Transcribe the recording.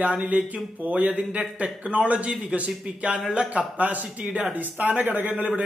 യാനിലേക്കും പോയതിന്റെ ടെക്നോളജി വികസിപ്പിക്കാനുള്ള കപ്പാസിറ്റിയുടെ അടിസ്ഥാന ഘടകങ്ങൾ ഇവിടെ.